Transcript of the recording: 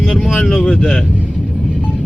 Нормально веде.